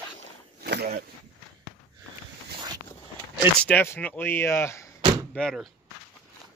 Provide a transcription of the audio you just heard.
But it's definitely better.